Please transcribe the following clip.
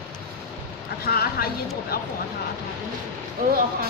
อาทาอาทายีโทรไปเอาของอาทาอาทาก็ไม่ เออเอา